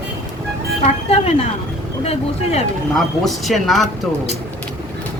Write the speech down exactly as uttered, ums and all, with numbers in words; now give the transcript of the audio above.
কাটতে হবে না, ওটা বসে যাবে। না, বসছে না তো।